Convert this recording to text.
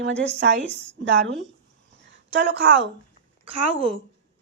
মাছের সাইজ দারুণ। চলো খাও খাও গো।